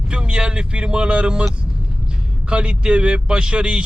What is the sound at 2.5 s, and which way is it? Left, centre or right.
Speech, right.